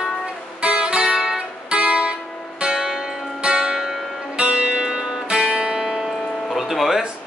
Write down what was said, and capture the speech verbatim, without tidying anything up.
Por última vez.